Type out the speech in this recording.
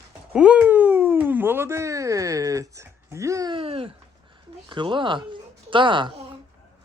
У, молодець! Є! Клас! Та!